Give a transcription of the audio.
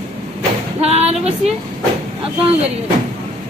ଧାରଣାରେ ବସିବେ, ଆଉ କ'ଣ କରିବେ?